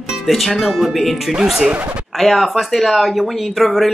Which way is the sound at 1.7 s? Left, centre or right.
Right.